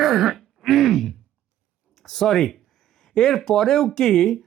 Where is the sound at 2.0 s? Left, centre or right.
Centre.